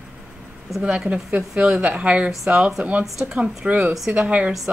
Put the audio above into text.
Isn't that going to fulfill that higher self that wants to come through? See the higher self.